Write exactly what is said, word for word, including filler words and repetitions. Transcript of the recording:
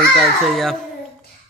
Cal ya.